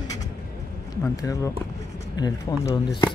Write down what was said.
Mantenerlo en el fondo donde